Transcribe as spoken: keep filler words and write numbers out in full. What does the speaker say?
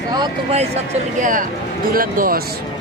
তো ভাই সাতচল্লিশ গিয়া দুই লাখ দশ।